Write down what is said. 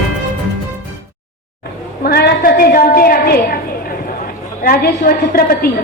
महाराष्ट्राचे जाणते राजे, राजे शिवछत्रपती.